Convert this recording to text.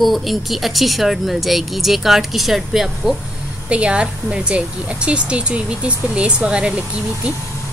इनकी अच्छी शर्ट मिल जाएगी। जेकार्ड की शर्ट भी आपको तैयार मिल जाएगी। अच्छी स्टिच हुई हुई थी, इस पर लेस वगैरह लगी हुई थी।